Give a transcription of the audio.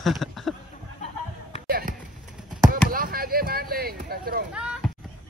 មើលប្រឡោះហៅគេបានលេងតែជ្រុង។